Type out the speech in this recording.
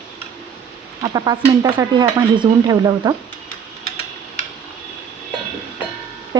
आता 5 मिनटासाठी हे आपण भिजवून ठेवलं होतं. ते.